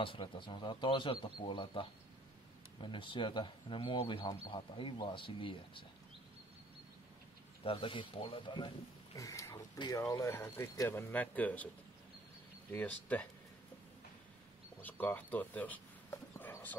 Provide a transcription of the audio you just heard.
Että se on toiselta puolelta mennyt sieltä ne muovihampaat aivan siljeksi. Tältäkin puolelta ne rupeaa olemaan ikävän näköiset. Ja sitten vois kahtoa, että jos.